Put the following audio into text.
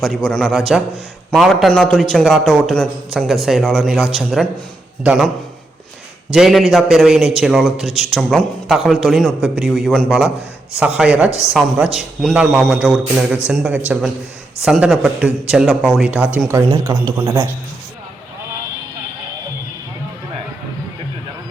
பரிபூரண ராஜா, மாவட்ட அண்ணா தொழிற்சங்க ஆட்டோ ஓட்டுநர் சங்க செயலாளர் நிலாச்சந்திரன் தனம், ஜெயலலிதா பேரவை இணைச் செயலாளர் திருச்சிற்றம்பலம், தகவல் தொழில்நுட்ப பிரிவு யுவன் பாலா, சகாயராஜ், சாம்ராஜ், முன்னாள் மாமன்ற உறுப்பினர்கள் செண்பகச்செல்வன், சந்தனப்பட்டு செல்லப்பா உள்ளிட்ட அதிமுகவினர் கலந்து கொண்டனர்.